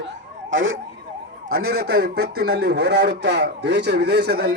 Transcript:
ಅನಿರತ ವಿಪತ್ತಿನಲ್ಲಿ ಹೋರಾಡುತ್ತಾ ದೇಶ ವಿದೇಶದಲ್ಲಿ.